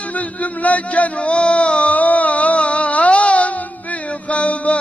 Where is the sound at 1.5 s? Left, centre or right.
Left.